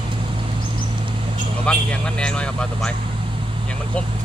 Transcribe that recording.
ต้องระวังเงียงมันแน่หน่อยครับ บ่าวสบาย เงียงมันคม